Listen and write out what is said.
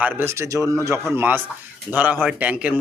হারভেস্টের জন্য যখন মাছ ধরা হয় ট্যাঙ্কের।